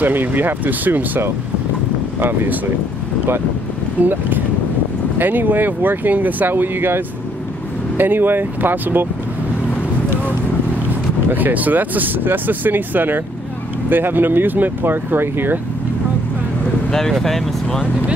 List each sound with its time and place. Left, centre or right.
0.0 s speech: right
4.0 s speech: right
8.0 s speech: right
11.3 s speech: right
16.9 s speech: centre